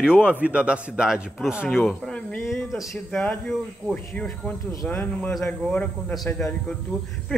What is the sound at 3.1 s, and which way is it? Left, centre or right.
Speech, centre.